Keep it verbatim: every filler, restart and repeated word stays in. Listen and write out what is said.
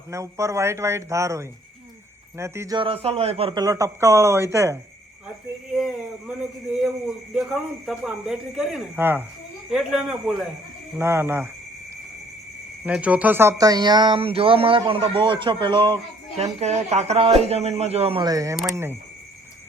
ને ઉપર white white ધાર હોય. ને ત્રીજો રસલ વાઇપર, પેલો ટપકા વાળો હોય તે. હા, તે એ મને કીધું એવું દેખાણું ને તપ આમ બેટરી કરીને. હા. એટલે અમે બોલાયા. ના ના, ને ચોથો સાપ તો અહીંયા આમ જોવા મળે, પણ તો બહુ ઓછો પેલો, કેમ કે કાંકરાવાળી જમીનમાં જોવા મળે, એમ જ નહીં.